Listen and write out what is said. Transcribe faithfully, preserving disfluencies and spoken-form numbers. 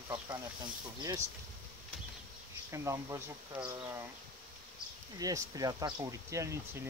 Capcane pentru viespi și când am văzut că viespile atacă urichelnițele.